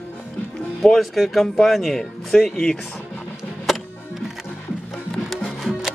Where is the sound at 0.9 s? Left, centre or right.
Centre.